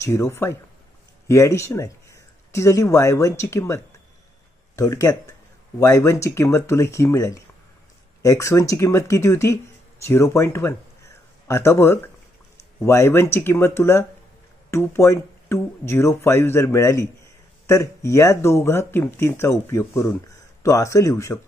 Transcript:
05. ही addition आहे. ती झाली वाय वनची किंमत. थोडक्यात वाय वनची किंमत तुला ही मिळाली. एक्स वनची किंमत किती होती? 0.1. आता बघ, वाय वनची किंमत तुला 2.205 जर मिळाली, तर या दोघा किमतींचा उपयोग करून तो असं लिहू शकतो.